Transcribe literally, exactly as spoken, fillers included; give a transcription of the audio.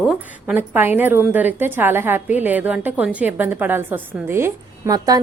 మనకు పైన రూమ్ దొరికితే చాలా హ్యాపీ, లేదు అంటే కొంచెం ఇబ్బంది పడాల్సి వస్తుంది. మొత్తానికి.